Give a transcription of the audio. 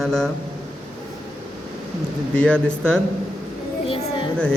बिया दिसतात? Yes, sir. बरं.